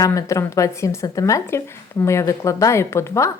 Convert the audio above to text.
Діаметром 27 см, тому я викладаю по два.